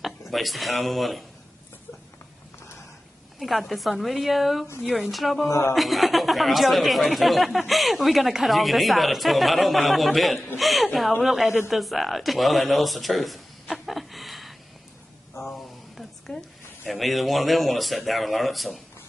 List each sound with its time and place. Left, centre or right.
0.3 s speech: centre
3.3 s speech: centre
5.5 s a woman's voice: left
5.8 s a woman's voice: centre